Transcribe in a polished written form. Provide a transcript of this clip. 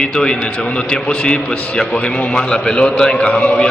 Y en el segundo tiempo sí, pues ya cogimos más la pelota, encajamos bien.